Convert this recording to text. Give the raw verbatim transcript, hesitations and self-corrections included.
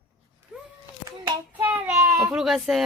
내 차례. 옆으로 가세요.